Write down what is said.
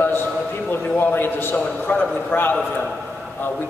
The people of New Orleans are so incredibly proud of him. We